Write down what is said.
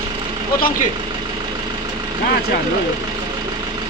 Oh, thank you. कहाँ छ हाम्रो?